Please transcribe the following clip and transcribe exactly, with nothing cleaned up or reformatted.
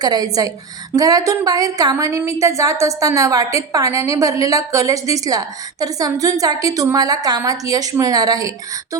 करायचा आहे. घरातून बाहेर कामानिमित्त जात असताना वाटेत पाण्याने भरलेला कलश दिसला तर समजून जा की तुम्हाला कामात यश मिळणार आहे.